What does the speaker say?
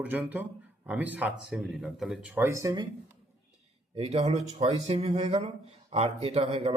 পর্যন্ত আমি 7 সেমি নিলাম, তাহলে 6 সেমি, এইটা হলো 6 সেমি হয়ে গেল, আর এটা হয়ে গেল।